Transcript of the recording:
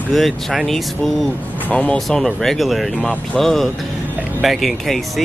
Good Chinese food almost on a regular. My plug back in KC.